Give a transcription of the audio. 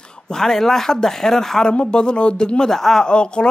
Waxaana ilaa hadda xiran xarumo badan oo degmada ah oo.